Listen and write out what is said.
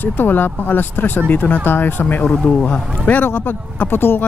Ito wala pang alas 3, andito na tayo sa may Urduja. Pero kapag kaputukan